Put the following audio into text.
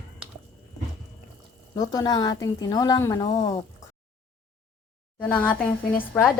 Luto na ang ating tinolang manok. Ito na ang ating finished product.